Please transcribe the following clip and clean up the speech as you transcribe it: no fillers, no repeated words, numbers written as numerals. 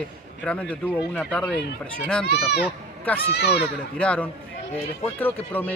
Realmente tuvo una tarde impresionante, tapó casi todo lo que le tiraron. Después creo que prometió.